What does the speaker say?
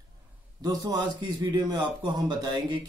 दोस्तों, आज की इस वीडियो में आपको हम बताएंगे।